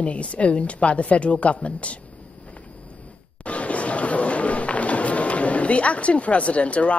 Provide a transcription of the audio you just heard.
Owned by the federal government. The acting president arrived.